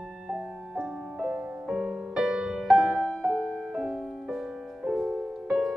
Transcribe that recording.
(no speech)